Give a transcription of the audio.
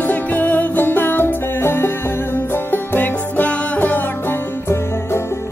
Music of the mountains makes my heart content.